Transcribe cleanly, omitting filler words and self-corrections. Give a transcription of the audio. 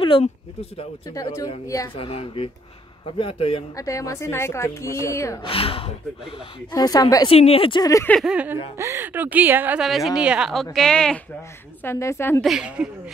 Belum? Itu sudah ujung, kalau Sudah ujung, iya. yang di sana nggih. Tapi ada yang masih naik lagi. sedang, Masih ada. Saya sampai sini aja deh. Ya. Rugi ya kalau sampai sini ya. Oke. Santai-santai.